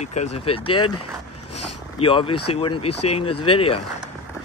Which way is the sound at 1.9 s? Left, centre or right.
Left.